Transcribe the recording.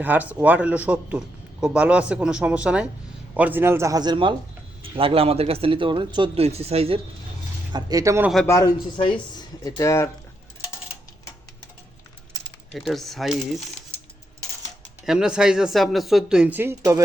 Hertz, watt হলো 70। খুব ভালো আছে, কোনো সমস্যা নাই। অরিজিনাল জাহাজের মাল, লাগলে আমাদের কাছ থেকে নিতে পারবেন। 14 ইঞ্চি সাইজের। আর এটা মনে হয় 12 ইঞ্চি সাইজ। এটার সাইজ এমনি সাইজ আছে আপনার 14 ইঞ্চি, তবে।